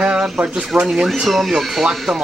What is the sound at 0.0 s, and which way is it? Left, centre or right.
Speech, centre.